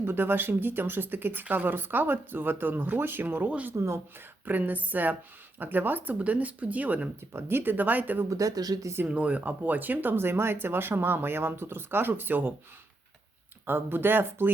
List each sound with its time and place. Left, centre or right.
0.0 s speech: right
3.8 s speech: right
4.4 s speech: right
7.3 s speech: right
8.3 s speech: right
9.0 s speech: right
13.7 s speech: right